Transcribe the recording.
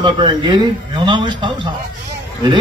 Up there and get him? Hell no, it's post hog. It